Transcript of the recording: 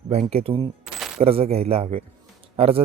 बँकेतून कर्ज घ्यायला हवे. अर्ज.